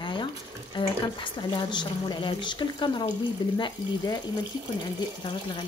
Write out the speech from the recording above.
معايا. كنتحصل على هذا الشرمول على هذا الشكل، كنروي بالماء اللي دائما كيكون عندي درجه الغليان.